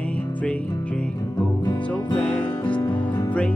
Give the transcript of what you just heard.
Freight train going so fast. Freight.